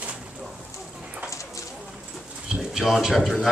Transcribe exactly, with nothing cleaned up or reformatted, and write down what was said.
Saint John chapter nine.